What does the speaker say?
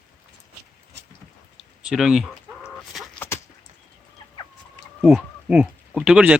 지렁이. 우, 우, 꿈틀거리지?